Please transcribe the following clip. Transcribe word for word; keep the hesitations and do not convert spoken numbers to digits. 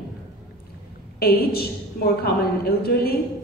Age, more common in elderly.